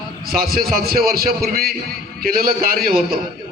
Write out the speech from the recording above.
700-700 वर्षापूर्वी केलेलं कार्य होतं.